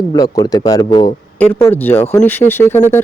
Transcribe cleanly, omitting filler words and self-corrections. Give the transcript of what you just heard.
Block করতে পারবো। এরপর যখনই সে সেখানে তার